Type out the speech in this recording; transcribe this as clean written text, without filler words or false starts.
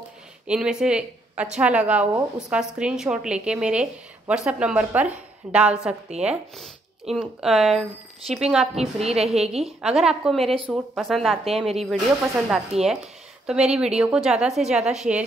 इनमें से अच्छा लगा हो उसका स्क्रीनशॉट लेके मेरे व्हाट्सएप नंबर पर डाल सकते हैं। शिपिंग आपकी फ्री रहेगी। अगर आपको मेरे सूट पसंद आते हैं, मेरी वीडियो पसंद आती है, तो मेरी वीडियो को ज़्यादा से ज़्यादा शेयर।